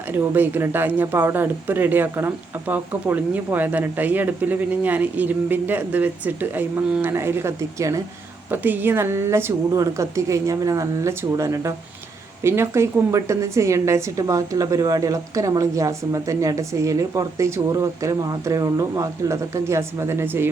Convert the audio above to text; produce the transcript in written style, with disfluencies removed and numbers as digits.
രൂപയിക്കണം കേട്ടോ. ഇനിയപ്പോൾ അവിടെ അടുപ്പ് റെഡിയാക്കണം. അപ്പോൾ ഒക്കെ പൊളിഞ്ഞ് പോയതാണ് കേട്ടോ. ഈ അടുപ്പിൽ പിന്നെ ഞാൻ ഇരുമ്പിന്റെ ഇത് വെച്ചിട്ട് അതിമങ്ങനെ അതിൽ കത്തിക്കുകയാണ്. അപ്പോൾ തീ നല്ല ചൂടുമാണ്. കത്തി കഴിഞ്ഞാൽ പിന്നെ നല്ല ചൂടാണ് കേട്ടോ. പിന്നൊക്കെ ഈ കുമ്പിട്ടെന്ന് ചെയ്യണ്ട വെച്ചിട്ട് ബാക്കിയുള്ള പരിപാടികളൊക്കെ നമ്മൾ ഗ്യാസുമ്മ തന്നെയായിട്ട് ചെയ്യൽ. പുറത്ത് ഈ ചോറ് വെക്കൽ മാത്രമേ ഉള്ളൂ, ബാക്കിയുള്ളതൊക്കെ ഗ്യാസുമ്മ തന്നെ ചെയ്യും.